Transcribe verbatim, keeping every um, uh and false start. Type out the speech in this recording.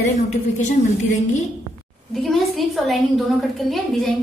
Notification मिलती रहेंगी। देखिए मैंने स्लीव्स और लाइनिंग दोनों कट कर लिया। डिजाइन।